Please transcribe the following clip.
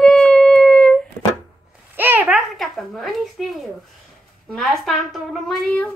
Yeah, bro, I got the money still. Now it's time to throw the money.